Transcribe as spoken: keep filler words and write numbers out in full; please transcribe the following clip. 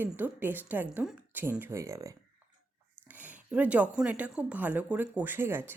কিন্তু টেস্টটা একদম চেঞ্জ হয়ে যাবে। এবার যখন এটা খুব ভালো করে কষে গেছে।